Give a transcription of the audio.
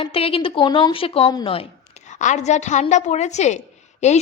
থেকে কিন্তু কোনো অংশে কম নয়। আর যা ঠান্ডা পড়েছে এই।